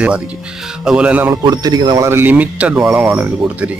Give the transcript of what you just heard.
ബാധിക്കും. അതുപോലെ തന്നെ നമ്മൾ കൊടുത്തിരിക്കുന്ന വളരെ ലിമിറ്റഡ് വളമാണ് ഇതിൽ കൊടുത്തിരിക്കുന്നത്.